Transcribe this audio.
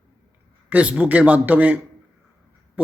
ফেসবুকের মাধ্যমে।